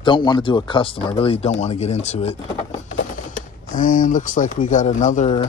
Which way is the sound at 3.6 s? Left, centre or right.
Left.